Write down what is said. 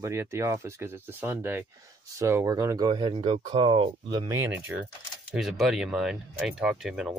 Nobody at the office because it's a Sunday. So we're going to go ahead and go call the manager, who's a buddy of mine. I ain't talked to him in a